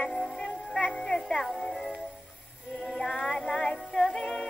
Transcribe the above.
And scratch yourself. Gee, I'd like to be.